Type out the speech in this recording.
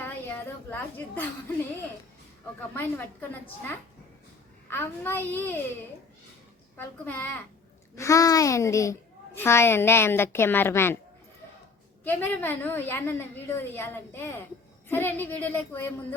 ఏదో బ్లాగ్ చేద్దామని ఒక అమ్మాయిని పట్టుకొని వచ్చిన. అమ్మాయి పలుకుమే. హాయ్ అండి, హాయ్ అండి, I'm the cameraman. Cameraman యానన్న video తీయాలంటే సరే అండి, వీడియోలోకి పోయే ముందు.